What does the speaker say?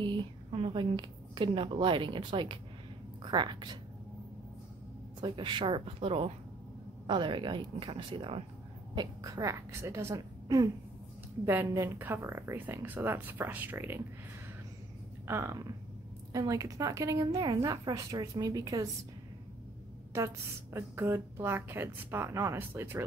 I don't know if I can get good enough lighting. It's like cracked. It's like a sharp little, oh, there we go. You can kind of see that one. It cracks. It doesn't bend and cover everything, so that's frustrating. And like it's not getting in there, and that frustrates me because that's a good blackhead spot, and honestly, it's really